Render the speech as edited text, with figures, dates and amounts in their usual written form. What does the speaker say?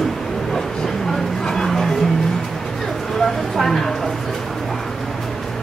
制服的是穿哪种制服啊？